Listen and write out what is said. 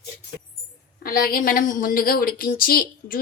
అలాగే మనం ముందుగా ఉడికించి జ్యూస్.